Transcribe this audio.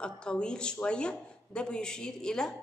الطويل شوية، ده بيشير إلى.